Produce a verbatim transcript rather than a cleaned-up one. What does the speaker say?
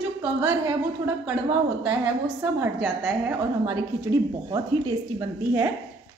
जो कवर है वो थोड़ा कड़वा होता है, वो सब हट जाता है और हमारी खिचड़ी बहुत ही टेस्टी बनती है।